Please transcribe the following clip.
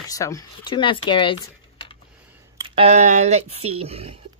So, two mascaras. Let's see.